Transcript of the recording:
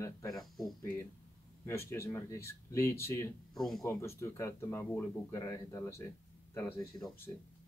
Peräpupiin. Myöskin esimerkiksi leechiin, runkoon pystyy käyttämään woolly buggereihin tällaisia sidoksia.